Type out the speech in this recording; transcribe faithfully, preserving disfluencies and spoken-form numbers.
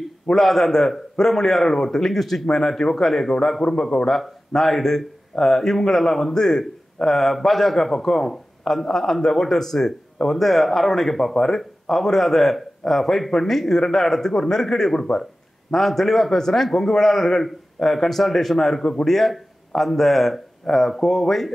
உழாத அந்த பிறமொழியாளர்கள் ஓட்டு, linguistic minority, ஒக்காலிய Gowda, குறும்ப Gowda, Naidu, இவங்களெல்லாம் வந்து பாஜக பக்கம் அந்த அந்த ஓட்டர்ஸு வந்து அரவணைக்க பார்ப்பார். அவர் அதை ஃபைட் பண்ணி ரெண்டாவது இடத்துக்கு ஒரு நெருக்கடியை கொடுப்பார். நான் தெளிவாக பேசுகிறேன், கொங்கு வேளாளர்கள் கன்சல்டேஷனாக இருக்கக்கூடிய அந்த கோவை.